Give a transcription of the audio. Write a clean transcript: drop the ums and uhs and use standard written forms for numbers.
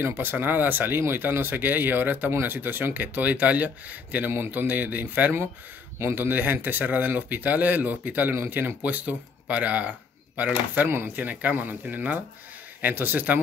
No pasa nada, salimos y tal, no sé qué, y ahora estamos en una situación que toda Italia tiene un montón de enfermos, un montón de gente cerrada en los hospitales no tienen puesto para los enfermos, no tienen cama, no tienen nada. Entonces estamos